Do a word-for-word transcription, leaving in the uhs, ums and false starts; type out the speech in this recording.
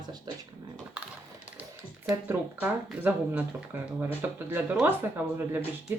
Ця штучка має бути. Це трубка, загубна трубка, я говорю. Тобто для дорослих або вже для більш.